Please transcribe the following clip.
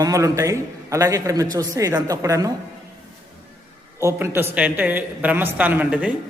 బొమ్మలు ఉంటాయి. అలాగే ఇక్కడ మీరు చూస్తే ఇదంతా కూడాను open to sky అంటే బ్రహ్మస్థానం అండి ఇది.